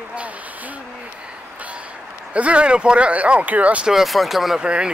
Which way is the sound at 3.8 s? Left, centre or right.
Centre.